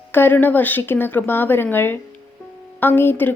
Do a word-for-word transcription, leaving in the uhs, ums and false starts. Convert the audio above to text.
കരുണ വർഷിക്കുന്ന കൃപാവരങ്ങൾ അങ്ങേ തിരു.